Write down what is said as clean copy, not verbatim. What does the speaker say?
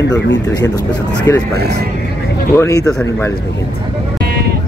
2,300 pesos. ¿Qué les parece? Bonitos animales, mi gente.